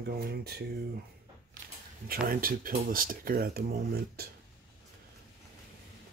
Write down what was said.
I'm trying to peel the sticker at the moment.